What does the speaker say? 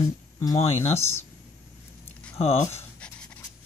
Minus half.